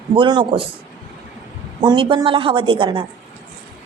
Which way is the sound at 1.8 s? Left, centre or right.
Centre.